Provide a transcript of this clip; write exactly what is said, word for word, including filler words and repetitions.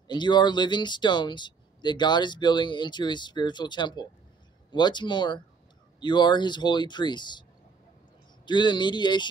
And you are living stones that God is building into his spiritual temple. What's more, you are his holy priests. Through the mediation